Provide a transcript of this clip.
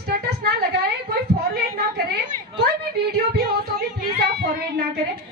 Status ना लगाए, कोई फॉरवर्ड ना करे, कोई भी वीडियो भी हो तो भी प्लीज आप फॉरवर्ड ना करें।